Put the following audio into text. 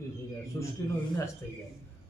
થઈ જાય, સૃષ્ટિનો વિનાશ થઈ જાય.